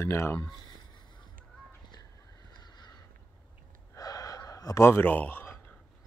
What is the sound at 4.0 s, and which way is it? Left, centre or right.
Gasp, left.